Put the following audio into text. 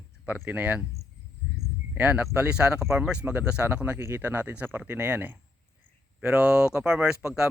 Sa parte na yan. Ayan, actually sana ka-farmers, maganda sana kung nakikita natin sa parte na yan eh. Pero ka-farmers, pagka